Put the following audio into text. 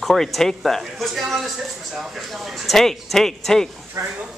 Corey, take that. Push down on his hips, Masao. Push down on his hips. Take, take, take. Triangle.